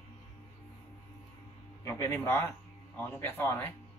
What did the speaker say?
ចង់ពាក់នេះម្ដងអូខ្ញុំពាក់សណា។